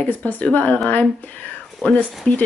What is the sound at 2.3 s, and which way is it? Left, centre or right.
Speech, left.